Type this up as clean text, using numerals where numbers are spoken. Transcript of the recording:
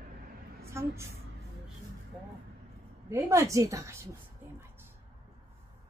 상추 심고 네 마지에다가 심었어. 네 마지.